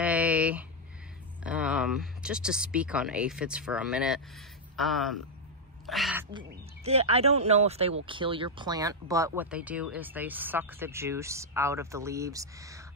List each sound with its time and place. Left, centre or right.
0.0 s a sound: centre
1.4 s speech: centre
6.5 s speech: centre